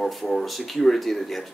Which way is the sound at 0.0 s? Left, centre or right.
Centre.